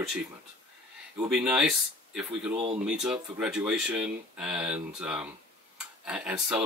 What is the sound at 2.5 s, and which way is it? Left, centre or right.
Speech, centre.